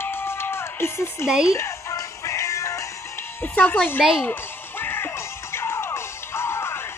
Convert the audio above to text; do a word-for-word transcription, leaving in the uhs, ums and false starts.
Is this Nate? It sounds like Nate.